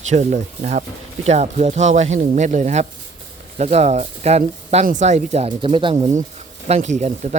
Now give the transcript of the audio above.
เชิญเลยนะครับพี่จ่าเผื่อท่อไว้ให้1 เมตรเลยนะครับ แล้วก็การตั้งไส้พี่จ่าเนี่ยจะไม่ตั้งเหมือนตั้งขี่กันจะตั้ง